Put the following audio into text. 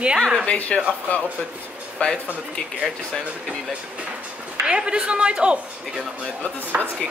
Ja. Hier een beetje afga op het feit van dat kikkererwtjes zijn dat ik het niet lekker vind. Maar je hebt het dus nog nooit op? Ik heb nog nooit. Wat is